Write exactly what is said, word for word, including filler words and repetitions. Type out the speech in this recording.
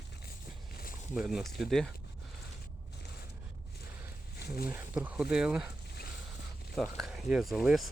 Видно сліди. Вони проходили. Так, є залис.